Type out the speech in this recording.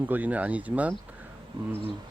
거리는 아니지만.